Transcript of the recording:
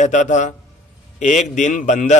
रहता था। एक दिन बंदर।